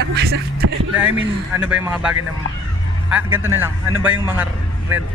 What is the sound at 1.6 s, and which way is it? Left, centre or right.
A man's voice, centre.